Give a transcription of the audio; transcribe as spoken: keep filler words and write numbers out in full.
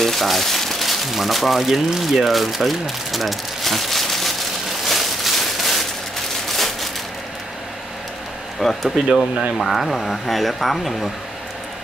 Xài mà nó có dính dơ tí ở đây. Và cái video hôm nay mã là hai không tám nha mọi người.